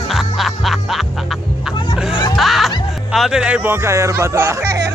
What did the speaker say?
Altijd ei bonka heri batra.